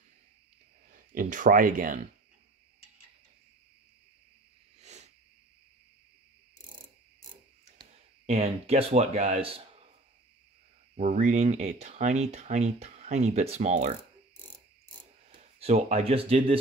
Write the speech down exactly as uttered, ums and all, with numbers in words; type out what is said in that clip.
And try again. And guess what, guys? We're reading a tiny, tiny, tiny bit smaller. So I just did this.